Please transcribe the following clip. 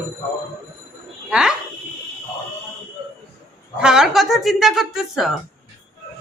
হ্যাঁ, খাওয়ার কথা চিন্তা করতেছ?